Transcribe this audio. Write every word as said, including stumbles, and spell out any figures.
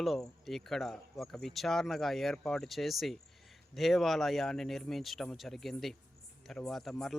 ఇక్కడ ఒక విచారణగా ఏర్పాటు చేసి దేవాలయాన్ని నిర్మించటం జరిగింది. తరువాత మరల.